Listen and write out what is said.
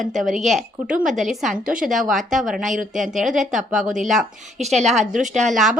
ಅಂಥವರಿಗೆ ಕುಟುಂಬದಲ್ಲಿ ಸಂತೋಷದ ವಾತಾವರಣ ಇರುತ್ತೆ ಅಂತ ಹೇಳಿದ್ರೆ ತಪ್ಪಾಗೋದಿಲ್ಲ. ಇಷ್ಟೆಲ್ಲ ಅದೃಷ್ಟ ಲಾಭ.